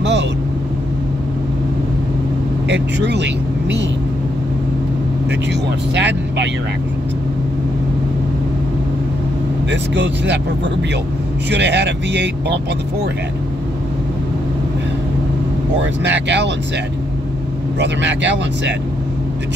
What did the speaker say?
Mode and truly mean that you are saddened by your actions. This goes to that proverbial should have had a V8 bump on the forehead. Or as Mac Allen said, Brother Mac Allen said, the